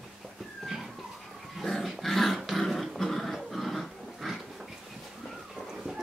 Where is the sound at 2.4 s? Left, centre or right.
Centre.